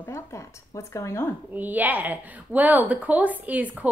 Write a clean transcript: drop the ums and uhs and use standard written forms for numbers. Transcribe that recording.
About that. What's going on? Yeah. Well, the course is called